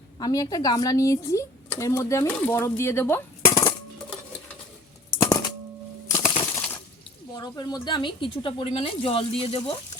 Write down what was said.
আমি একটা গামলা নিয়েছি, এর মধ্যে আমি বরফ দিয়ে দেব। বরফের মধ্যে আমি কিছুটা পরিমাণে জল দিয়ে দেব।